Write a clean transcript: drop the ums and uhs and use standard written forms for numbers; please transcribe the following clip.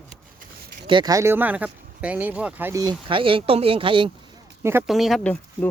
แกขายเร็วมากนะครับ แปลงนี้เพราะว่าขายดีขายเองต้มเองขายเอง นี่ครับตรงนี้ครับดูดู